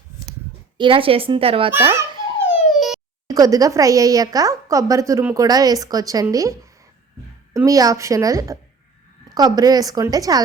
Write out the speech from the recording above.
ఇలా చేసిన తర్వాత కొద్దిగా ఫ్రై అయ్యాక కొబ్బరి తురుము కూడా వేసుకోవచ్చండి, మీ ఆప్షనల్. కొబ్బరి వేసుకుంటే చాలా.